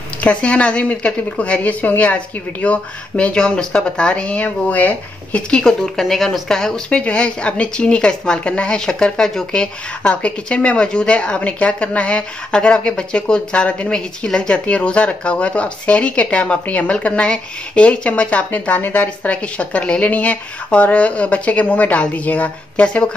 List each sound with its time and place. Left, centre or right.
0.2 s a woman's voice: centre